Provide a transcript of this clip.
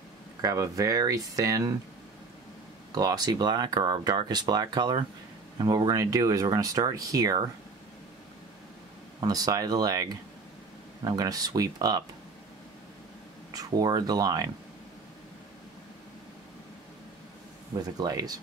Grab a very thin glossy black or our darkest black color, and what we're going to do is we're going to start here on the side of the leg, and I'm going to sweep up toward the line with a glaze.